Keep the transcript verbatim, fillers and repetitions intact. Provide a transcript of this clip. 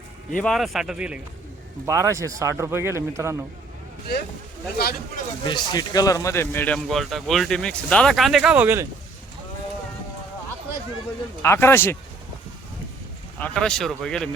हे बारा साठच गेले का? बाराशे साठ रुपये गेले मित्रांनो. बिस्किट कलर मध्ये मीडियम गोल्टा गोल्टी मिक्स. दादा, कांदे का भाव गेले? अकराशे, अकराशे रुपये गेले.